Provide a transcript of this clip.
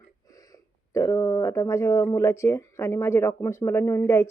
तर आता माझ्या मुलाचे आणि माझे डॉक्युमेंट्स मला नेऊन द्यायचे.